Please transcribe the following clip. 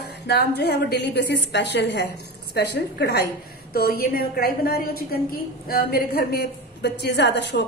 नाम जो है वो daily basis special है, स्पेशल कढ़ाई। तो ये मैं कढ़ाई बना रही हूँ चिकन की। मेरे घर में बच्चे ज्यादा शौक।